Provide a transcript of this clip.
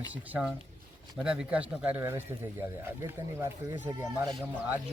શિક્ષણ, બધા વિકાસનો કાર્ય વ્યવસ્થિત થઈ ગયા છે. અગત્યની વાત તો એ છે કે અમારા ગામમાં આજ.